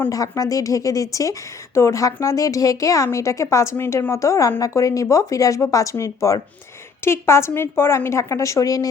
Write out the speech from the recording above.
ঢাকনা দিয়ে ঢেকে দিচ্ছি। তো ঢাকনা দিয়ে ঢেকে আমি এটাকে 5 মিনিটের মতো রান্না করে নিব। ফিরে আসবো 5 মিনিট পর। ঠিক 5 মিনিট পর আমি ঢাকনাটা সরিয়ে।